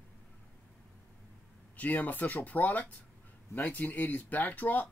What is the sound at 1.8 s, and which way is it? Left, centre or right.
Speech, left.